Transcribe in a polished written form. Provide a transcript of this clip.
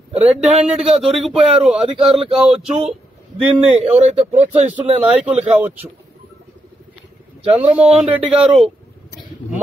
Red handed గా దొరికిపోయారు అధికారులు కావచ్చు, దీన్ని ఎవరైతే ప్రోత్సహిస్తున్న నాయకులు కావచ్చు. చంద్రమోహన్ రెడ్డి గారు.